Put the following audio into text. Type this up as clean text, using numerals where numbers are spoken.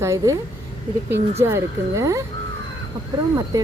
இது பிஞ்சாக இருக்குங்க. அப்புறம் மற்ற.